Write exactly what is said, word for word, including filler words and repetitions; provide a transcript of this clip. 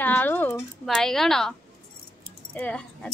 ଆଳୁ, ବାଇଗଣ।